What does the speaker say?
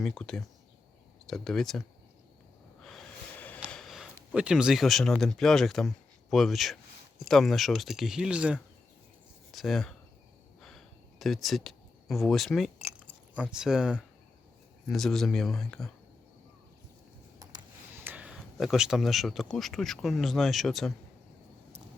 Кути. Так, дивіться. Потім заїхав ще на один пляжик там поруч. Там знайшов ось такі гільзи. Це 38-й, а це незрозуміло яка. Також там знайшов таку штучку, не знаю, що це.